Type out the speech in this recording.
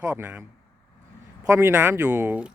ชอบน้ำ พอมีน้ำอยู่